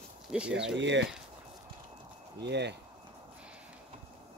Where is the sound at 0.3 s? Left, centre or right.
Centre.